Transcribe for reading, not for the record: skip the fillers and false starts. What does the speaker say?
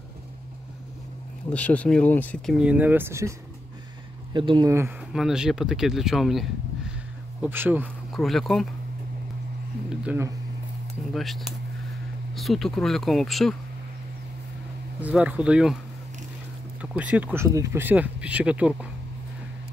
Лишився мені рулон сітки, мені не вистачить. Я думаю, в мене ж є патики, для чого мені. Обшив кругляком. Віддалю. Бачите. Суто кругляком обшив. Зверху даю таку сітку, що дають по стінах під щекатурку.